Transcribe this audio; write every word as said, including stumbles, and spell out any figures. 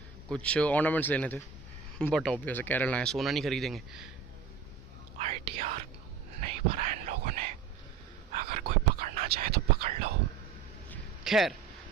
कुछ ऑर्नामेंट्स लेने थे, बट ऑब्वियस है केरला है, सोना नहीं खरीदेंगे। I T R नहीं भरा इन लोगों ने, अगर कोई पकड़ना चाहे तो पकड़ लो। खैर।